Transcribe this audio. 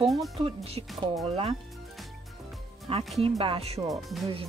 Ponto de cola aqui embaixo, ó, nos